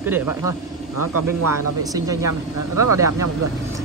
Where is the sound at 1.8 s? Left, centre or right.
Centre.